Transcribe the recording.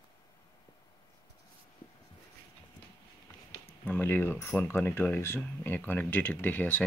मैले यो phone connect गरेको छु, यहाँ कनेक्ट डिटेक्ट देखाएको छैन।